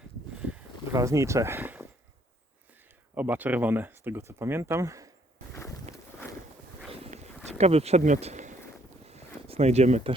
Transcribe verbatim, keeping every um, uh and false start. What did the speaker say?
Dwa znicze. Oba czerwone, z tego co pamiętam. Ciekawy przedmiot znajdziemy też.